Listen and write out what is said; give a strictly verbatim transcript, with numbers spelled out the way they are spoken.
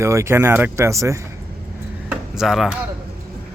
ওইখানে আরেকটা আছে যারা।